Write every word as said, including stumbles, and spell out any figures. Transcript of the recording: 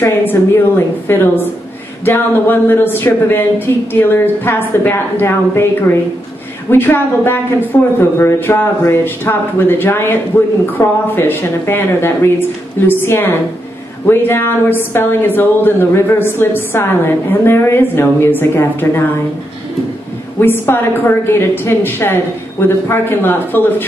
Strains of mewling fiddles. Down the one little strip of antique dealers, past the Batten Down Bakery. We travel back and forth over a drawbridge topped with a giant wooden crawfish and a banner that reads, Lucien. Way down where spelling is old and the river slips silent, and there is no music after nine. We spot a corrugated tin shed with a parking lot full of